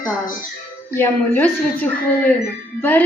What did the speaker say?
Я молюсь в цю хвилину.